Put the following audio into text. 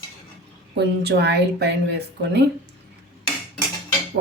కొంచెం ఆయిల్ పైన వేసుకొని.